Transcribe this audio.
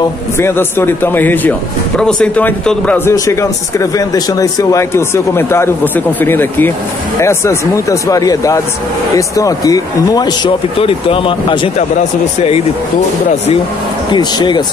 Vendas Toritama e região. Para você então aí de todo o Brasil, chegando, se inscrevendo, deixando aí seu like, o seu comentário, você conferindo aqui essas muitas variedades estão aqui no iShop Toritama. A gente abraça você aí de todo o Brasil que chega.